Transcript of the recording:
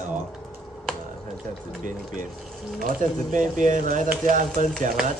哦，啊，看这样子编一编，然后这样子编一编，来大家按分享啊。